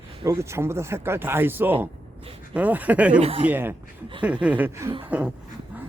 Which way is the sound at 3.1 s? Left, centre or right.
Right.